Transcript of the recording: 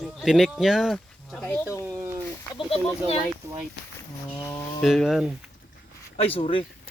Tinik niya. Tsaka itong naga white white. Ayan. Ay, sorry.